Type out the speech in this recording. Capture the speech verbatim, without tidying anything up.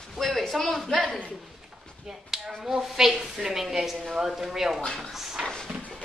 Wait, wait, someone's better than him. Yeah, there are more fake flamingos in the world than real ones.